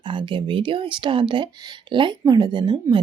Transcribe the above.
ಹಾಗೆ ವಿಡಿಯೋ ಇಷ್ಟ ಆದರೆ ಲೈಕ್ ಮಾಡೋದನ್ನು.